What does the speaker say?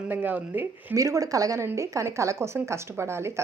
ఆనందంగా ఉంది. మీరు కూడా కలగనండి, కానీ కల కోసం కష్టపడాలి.